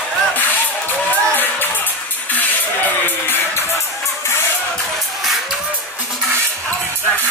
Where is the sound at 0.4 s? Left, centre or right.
Left.